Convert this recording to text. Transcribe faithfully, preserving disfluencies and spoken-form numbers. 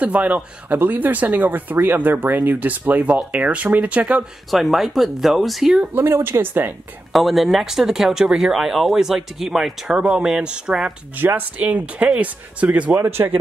Vinyl, I believe they're sending over three of their brand new Display Vault Airs for me to check out, so I might put those here. Let me know what you guys think. Oh, and then next to the couch over here, I always like to keep my Turbo Man strapped just in case, so if you guys want to check it